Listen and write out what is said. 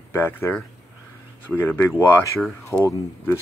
back there. So we got a big washer holding this